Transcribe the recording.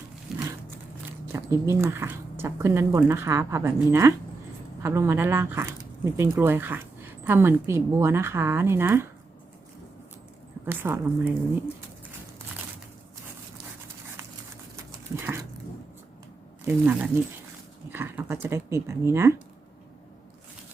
จับริบบิ้นมาค่ะ จับขึ้นด้านบนนะคะพับแบบนี้นะ พับลงมาด้านล่างค่ะมันเป็นกลวยค่ะทำเหมือนกลีบบัวนะคะนี่นะ แล้วก็สอดลงมาในรูนี้ นี่ค่ะ ดึงมาแบบนี้ นี่ค่ะ เราก็จะได้กลีบแบบนี้นะ